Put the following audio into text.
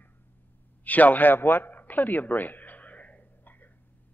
shall have what? Plenty of bread.